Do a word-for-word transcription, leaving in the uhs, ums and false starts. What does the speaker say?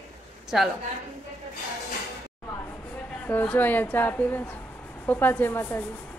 ચાલો, તો જો અહીંયા ચા પીવે છે પપ્પા. જય માતાજી.